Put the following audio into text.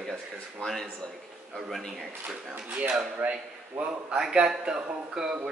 I guess, because Juan is like a running expert now. Yeah, right. Well, I got the Hoka.